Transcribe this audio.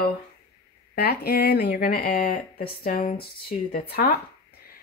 Back in, and you're gonna add the stones to the top.